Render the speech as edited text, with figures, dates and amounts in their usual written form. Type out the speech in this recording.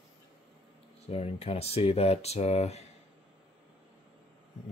So you can kind of see that.